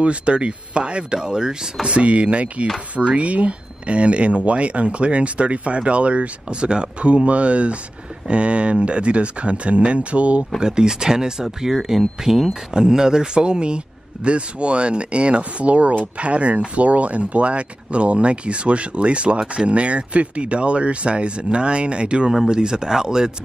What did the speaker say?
$35. See Nike Free and in white on clearance, $35. Also got Pumas and Adidas Continental. We got these tennis up here in pink. Another foamy. This one in a floral pattern, floral and black. Little Nike swoosh lace locks in there. $50, size 9. I do remember these at the outlets.